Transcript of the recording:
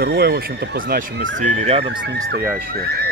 Второе, в общем-то, по значимости или рядом с ним стоящее.